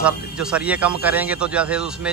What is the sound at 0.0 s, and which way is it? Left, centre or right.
Speech, centre.